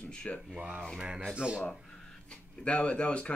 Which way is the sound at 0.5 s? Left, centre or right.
Right.